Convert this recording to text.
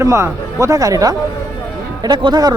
মা কোথাকার এটা? এটা কোথাকার?